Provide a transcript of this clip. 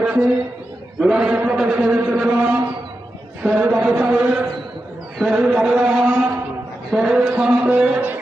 জুলাই বিপ্লবের শহীদ বেগম, শহীদ আবু সাইদ, শহীদ আবু রহমান, শহীদ শান্ত।